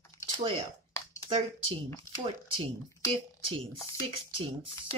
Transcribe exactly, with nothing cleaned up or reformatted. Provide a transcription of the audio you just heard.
twelve, thirteen, fourteen, fifteen, sixteen,